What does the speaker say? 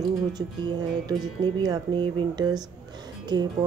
हो चुकी है। तो जितने भी आपने ये विंटर्स के।